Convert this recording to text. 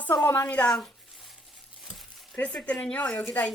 썰렁합니다. 그랬을 때는요, 여기다.